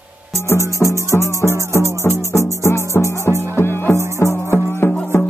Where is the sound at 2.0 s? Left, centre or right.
Left.